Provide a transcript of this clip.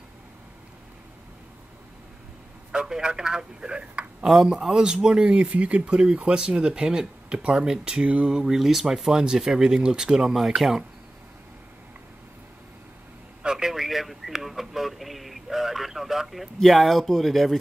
Okay, how can I help you today? I was wondering if you could put a request into the payment department to release my funds if everything looks good on my account. Okay, were you able to upload any additional documents? Yeah, I uploaded everything.